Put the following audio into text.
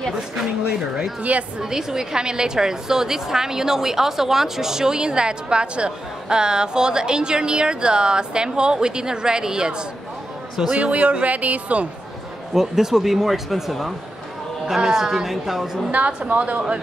Yes. This coming later, right? Yes, this will come in later. So this time, you know, we also want to show you that, but for the engineer, the sample, we didn't ready yet. So we will ready soon. Well, this will be more expensive, huh? Dimensity 9000? Not model.